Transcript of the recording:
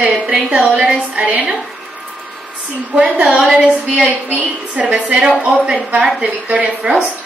De $30 Arena, $50 VIP Cervecero Open Bar de Victoria Frost.